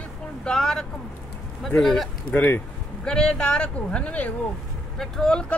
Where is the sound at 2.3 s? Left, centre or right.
Left.